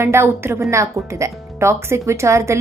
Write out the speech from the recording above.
ತಂಡ ಉತ್ತರವನ್ನ ಕೊಟ್ಟಿದೆ. ಟಾಕ್ಸಿಕ್ ವಿಚಾರದಲ್ಲಿ.